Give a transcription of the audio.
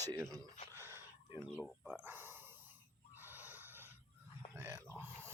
Yung lupa. Ayan o.